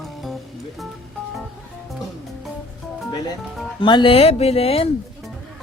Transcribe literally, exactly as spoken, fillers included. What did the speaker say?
Belen. Mali, Belen.